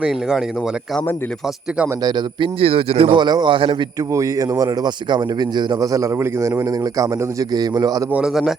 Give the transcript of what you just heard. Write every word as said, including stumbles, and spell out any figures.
സ്ക്രീനിൽ കാണിക്കുന്ന പോലെ കമന്റിൽ ഫസ്റ്റ് കമന്റ് ആയിട്ട് അത് പിൻ ചെയ്ത് വെച്ചിട്ടുണ്ട്. ഇതുപോലെ വാഹനം വിറ്റ് പോയി എന്ന് പറഞ്ഞിട്ട് ഫസ്റ്റ് കമന്റ് പിൻ ചെയ്തിട്ട്, അപ്പോൾ സെല്ലർ വിളിക്കുന്നതിന് മുന്നേ നിങ്ങൾ കമന്റ് ഒന്ന് ചെക്ക് ചെയ്യുമല്ലോ. അതുപോലെ തന്നെ.